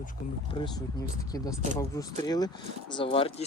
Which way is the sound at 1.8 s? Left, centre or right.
Centre.